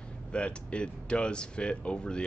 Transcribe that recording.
that it does fit over the